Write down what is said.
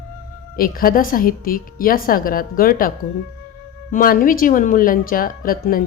एखादा साहित्यिक या सागरात गळ टाकून मानवी जीवनमूल्यांच्या रत्नांची.